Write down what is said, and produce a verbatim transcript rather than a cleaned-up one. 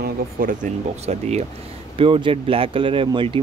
का फ़ौरन इनबॉक्स कर दीजिएगा। Pure jet black colour है, मल्टी।